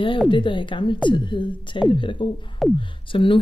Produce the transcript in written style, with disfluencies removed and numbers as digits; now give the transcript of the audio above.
Jeg er jo det, der i gammel tid hed talepædagog, som nu.